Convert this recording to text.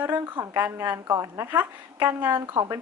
เรื่องของการงานก่อนนะคะ การงานของ